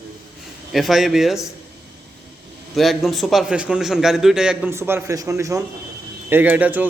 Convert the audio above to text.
FI ABS। তো একদম super fresh condition গাড়ি, দুইটাই একদম super fresh condition. এই গাড়িটা চল।